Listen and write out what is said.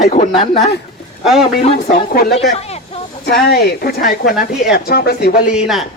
คนนั้นนะ เออ มีลูกสองคนแล้วก็ ใช่ ผู้ชายคนนั้นที่แอบชอบพระศรีวลีน่ะ